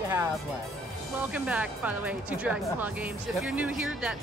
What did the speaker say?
Have left. Welcome back, by the way, to Dragonclaw Games. If you're new here, that's